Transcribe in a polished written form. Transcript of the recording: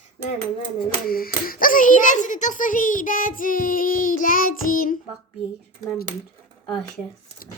Mənə. Dostlar, hiləcidir, dostlar, hiləci, hiləci. Bax bir, mən bir. Ayşə.